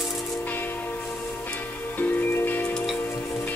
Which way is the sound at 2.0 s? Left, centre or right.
Left.